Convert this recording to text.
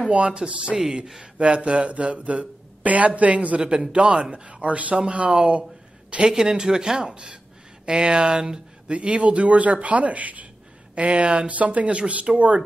Want to see that the bad things that have been done are somehow taken into account, and the evildoers are punished, and something is restored.